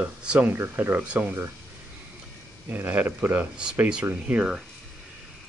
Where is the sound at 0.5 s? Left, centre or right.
Right.